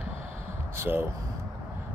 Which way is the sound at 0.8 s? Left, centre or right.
Right.